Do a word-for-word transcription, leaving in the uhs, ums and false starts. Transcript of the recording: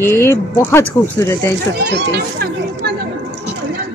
ये बहुत खूबसूरत है, छोटे छोटे।